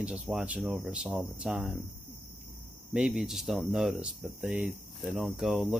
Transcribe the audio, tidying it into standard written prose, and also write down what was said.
Angels watching over us all the time. Maybe you just don't notice, but they don't go